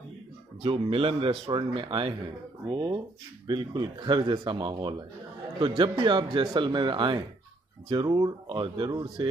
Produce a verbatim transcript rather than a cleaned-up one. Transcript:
जो मिलन रेस्टोरेंट में आए हैं वो बिल्कुल घर जैसा माहौल है। तो जब भी आप जैसलमेर आएँ, ज़रूर और ज़रूर से।